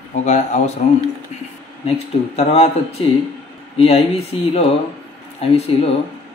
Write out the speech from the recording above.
ఒక అవసరం ఉంది. నెక్స్ట్ తర్వాత వచ్చి ఈ ఐవీసీలో.